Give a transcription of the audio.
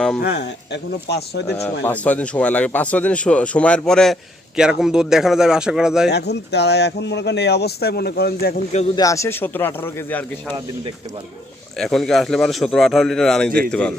হ্যাঁ, এখনো 5-6 দিন সময়। 5-6 দিন সময় লাগে। 5-6 দিন সময়ের পরে কিরকম দুধ দেখানো যাবে আশা করা যায়? এখন তারা এখন মনে করেন এই অবস্থায় মনে করেন যে এখন কেউ যদি আসে 17-18 কেজি আর কি সারাদিন দেখতে পারবে। এখন কি আসলে পারে 17-18 লিটার রানিং দেখতে পারবে।